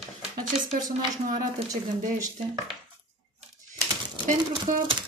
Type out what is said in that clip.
Acest personaj nu arată ce gândește. Pentru că